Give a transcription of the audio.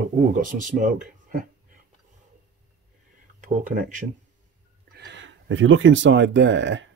Oh, we've got some smoke. Poor connection. If you look inside there,